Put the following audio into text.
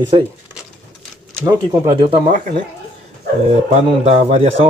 Isso aí. Não que comprar de outra marca, né? Para não dar variação.